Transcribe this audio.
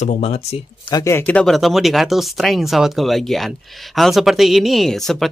Sombong banget sih. Oke, kita bertemu di kartu Strength, sahabat kebahagiaan. Hal seperti ini, seperti